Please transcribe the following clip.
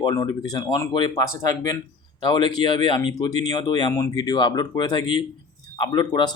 All notification on করে পাশে থাকবেন। তাহলে কী হবে, আমি প্রতিনিয়ত এমন ভিডিও আপলোড করে থাকি। আপলোড করার।